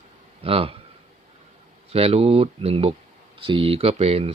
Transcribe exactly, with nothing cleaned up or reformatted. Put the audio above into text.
อ้าว square root หนึ่งบวกสี่ก็เป็น